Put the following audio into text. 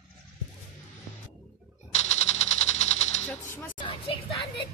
Çatışma. Gerçek zannettim.